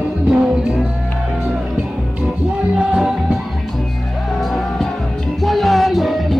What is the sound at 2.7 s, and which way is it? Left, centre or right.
Music, centre.